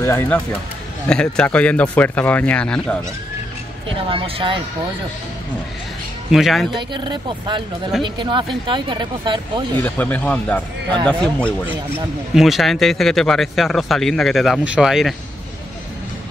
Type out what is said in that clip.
Al gimnasio. Está cogiendo fuerza para mañana, ¿no? Claro. Si no vamos a echar el pollo. Mucha gente. Hay que reposarlo, de lo bien que nos ha sentado hay que reposar el pollo. Y después mejor andar. Claro. Andar sí es muy bueno. Sí, andar muy bueno. Mucha gente dice que te parece a Rosalinda, que te da mucho aire.